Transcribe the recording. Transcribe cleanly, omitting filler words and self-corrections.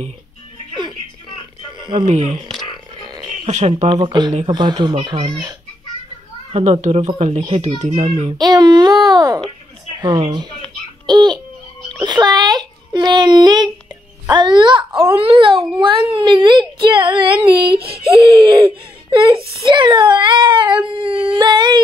Ami a hranpa va kal leh kha bathroom ah khan a nawt tura va kal leh kha i duh tihna ami? Emaw. Aw. I 5 minute ala awm lo 1 minute chiah a ni. Hre lo em mai.